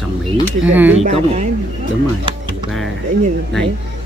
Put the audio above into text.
Mỹ. Thì có một, đúng rồi, thì ba Để nhìn đây.